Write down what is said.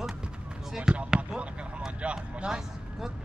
ما شاء الله تبارك الرحمن، جاهز ما شاء الله. Nice. Good.